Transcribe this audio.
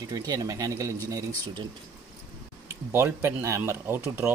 2020 and a mechanical engineering student. Ball pen hammer, how to draw.